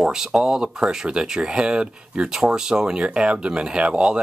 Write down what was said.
Force, all the pressure that your head, your torso, and your abdomen have, all that.